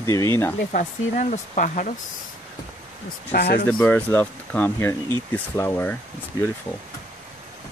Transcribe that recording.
Divina. Le fascinan los pájaros. Los She says the birds love to come here and eat this flower. It's beautiful.